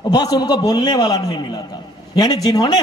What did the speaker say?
बस उनको बोलने वाला नहीं मिला था। यानी जिन्होंने।